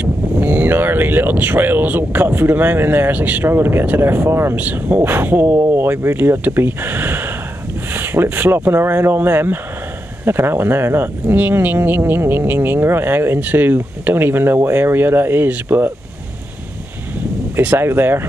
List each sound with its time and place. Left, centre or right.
0.0 s speech: right
4.6 s speech: right
17.6 s speech: right